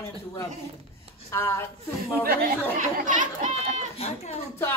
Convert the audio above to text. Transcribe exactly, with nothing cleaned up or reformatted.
Interruption. Uh, to Marina. To